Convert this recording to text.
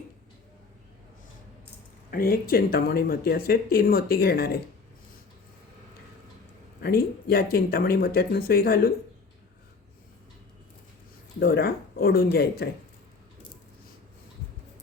आणि एक चिंतामणी मोती, असे 3 मोती घेणार आहे. आणि या चिंतामणी मोत्यातनं सुई घालून दोरा ओढून घ्यायचा आहे.